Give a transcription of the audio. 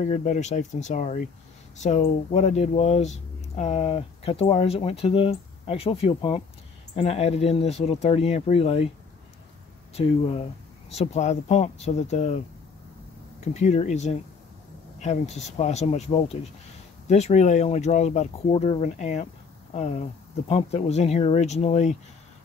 Figured better safe than sorry. So what I did was cut the wires that went to the actual fuel pump, and I added in this little 30 amp relay to supply the pump so that the computer isn't having to supply so much voltage. This relay only draws about a quarter of an amp. The pump that was in here originally